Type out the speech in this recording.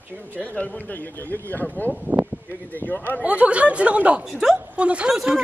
지금 제일 잘 보인다 여기하고 여기인데 요 안에. 어, 저기 사람 지나간다. 진짜? 어, 나 사람 저기.